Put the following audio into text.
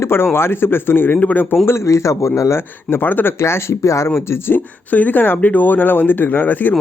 ரெண்டு படம் வாரிசு ப்ளஸ் துணிவு ரெண்டு படம் பொங்கலுக்கு ரிலீஸ் ஆக போகிறதுனால இந்த படத்தோட கிளாஷ் இப்போ ஆரம்பிச்சிச்சு. ஸோ இதுக்கான அப்டேட் ஒவ்வொரு நாளாக வந்துட்டு இருக்கனால ரசிகர்.